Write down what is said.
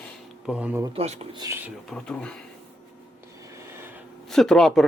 Погано витаскується, щас я протру. Це трапер.